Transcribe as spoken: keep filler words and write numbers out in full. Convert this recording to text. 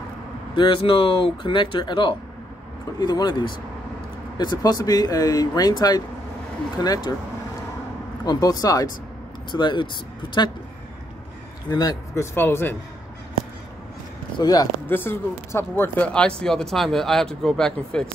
There is no connector at all on either one of these. It's supposed to be a rain-tight connector on both sides so that it's protected. And then that just follows in. So yeah, this is the type of work that I see all the time that I have to go back and fix.